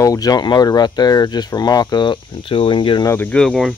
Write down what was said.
Old junk motor right there just for mock-up until we can get another good one.